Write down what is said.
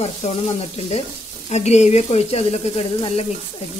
വറുത്തോണം വന്നിട്ടുണ്ട്. ആ ഗ്രേവിയൊക്കെ ഒഴിച്ച് അതിലൊക്കെ കിടന്ന് നല്ല മിക്സ് ആയിട്ട്.